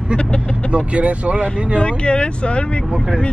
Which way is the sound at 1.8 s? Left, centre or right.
Left.